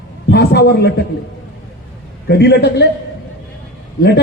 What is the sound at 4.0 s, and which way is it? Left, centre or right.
Speech, left.